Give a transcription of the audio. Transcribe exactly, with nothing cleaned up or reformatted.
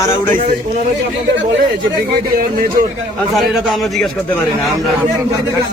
উড়াইছে। ওনারা কি আপনাদের বলে যে brigadier, major? Sir, এটা তো আমরা জিজ্ঞেস করতে পারি না আমরা।